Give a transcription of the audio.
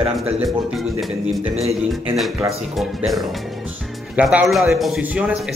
Ante el Deportivo Independiente Medellín en el Clásico de Rojos. La tabla de posiciones.